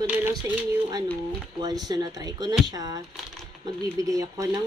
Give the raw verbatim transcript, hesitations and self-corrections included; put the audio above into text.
Ko na lang sa inyo yung ano, once na na-try ko na siya, magbibigay ako ng